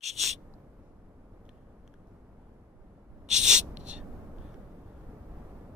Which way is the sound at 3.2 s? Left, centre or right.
Centre.